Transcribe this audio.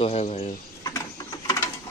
तो है भाई।